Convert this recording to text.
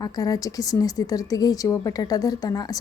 आकाराची खिसणी असते तर ती घ्यायची व बटाटा धरताना.